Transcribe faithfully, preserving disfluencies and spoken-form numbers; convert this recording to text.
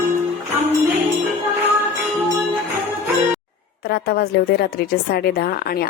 तर आता वाजले होते रात्रीचे साडेदहा आणि.